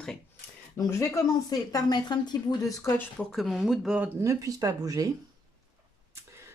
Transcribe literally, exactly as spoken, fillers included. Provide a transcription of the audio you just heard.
Donc je vais commencer par mettre un petit bout de scotch pour que mon mood board ne puisse pas bouger.